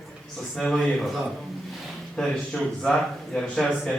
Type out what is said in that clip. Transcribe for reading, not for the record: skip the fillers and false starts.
Соснило Ігор. За. Терещук за. Ярошевська.